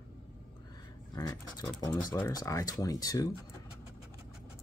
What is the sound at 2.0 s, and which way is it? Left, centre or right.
Speech, centre.